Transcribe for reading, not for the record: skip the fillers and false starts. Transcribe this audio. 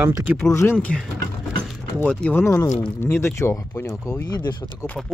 Там такі пружинки. Вот, і воно, ну, ні до чого, поняв, коли їдеш, отако по.